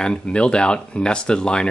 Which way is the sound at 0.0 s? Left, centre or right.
Centre.